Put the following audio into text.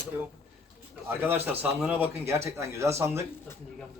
Arkadaşlar, sandığına bakın, gerçekten güzel sandık.